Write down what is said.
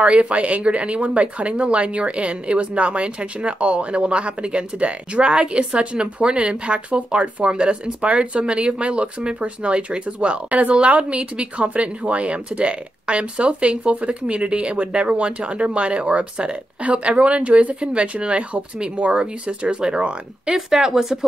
Sorry if I angered anyone by cutting the line you were in. It was not my intention at all, and it will not happen again today. Drag is such an important and impactful art form that has inspired so many of my looks and my personality traits as well, and has allowed me to be confident in who I am today. I am so thankful for the community and would never want to undermine it or upset it. I hope everyone enjoys the convention, and I hope to meet more of you sisters later on. If that was supposed